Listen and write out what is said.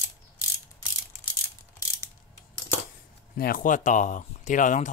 เนี่ยขั้วต่อที่เราต้อง